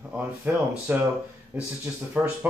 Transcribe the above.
on film. So this is just the first part.